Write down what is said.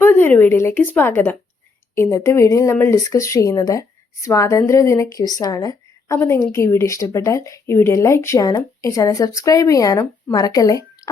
പുതിയൊരു വീഡിയോയിലേക്ക് സ്വാഗതം. ഇന്നത്തെ വീഡിയോയിൽ നമ്മൾ ഡിസ്കസ് ചെയ്യുന്നത് സ്വാതന്ത്ര്യദിന ക്വിസാണ്. അപ്പോൾ നിങ്ങൾക്ക് ഈ വീഡിയോ ഇഷ്ടപ്പെട്ടാൽ ഈ വീഡിയോ ലൈക്ക് ചെയ്യാനും ഈ ചാനൽ സബ്സ്ക്രൈബ് ചെയ്യാനും മറക്കല്ലേ.